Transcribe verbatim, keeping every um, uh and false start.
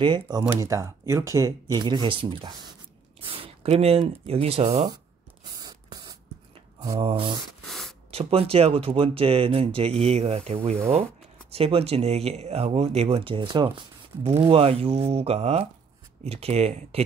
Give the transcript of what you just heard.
어머니다. 이렇게 얘기를 했습니다. 그러면 여기서 어, 첫 번째하고 두 번째는 이제 이해가 되고요. 세 번째 네 개하고 네 번째에서 무와 유가 이렇게.